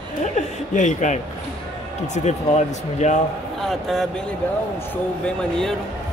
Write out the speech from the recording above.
E aí, Caio? O que você tem pra falar desse Mundial? Ah, tá bem legal, um show bem maneiro.